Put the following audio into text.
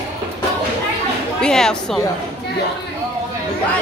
We have some.